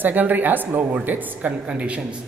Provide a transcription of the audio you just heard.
Secondary as low voltage conditions.